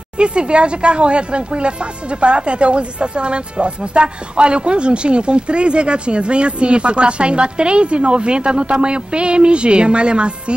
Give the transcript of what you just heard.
E se vier de carro, é tranquilo, é fácil de parar, tem até alguns estacionamentos próximos, tá? Olha, o conjuntinho com três regatinhas, vem assim. Isso, tá saindo a R$ 3,90 no tamanho PMG. E a malha é macia.